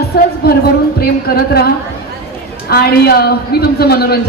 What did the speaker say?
असंच भरभरून प्रेम करत राहा आणि मी तुमचं मनोरंजन.